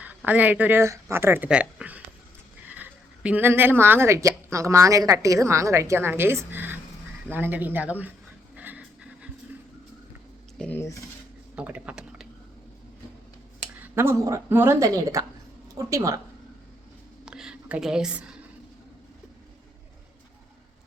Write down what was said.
അതിനായിട്ടൊരു പാത്രം എടുത്തിട്ട് വരാം. പിന്നെ എന്തായാലും മാങ്ങ കഴിക്കാം. നമുക്ക് മാങ്ങയൊക്കെ കട്ട് ചെയ്ത് മാങ്ങ കഴിക്കാമെന്നാണ് ഗേസ്. ഇതാണ് എന്റെ വീടിന്റെ അകം ഗേസ്. നോക്കട്ടെ, പാത്രം നോക്കട്ടെ. നമുക്ക് മുറം തന്നെ എടുക്കാം, കുട്ടി മുറം. Okay guys.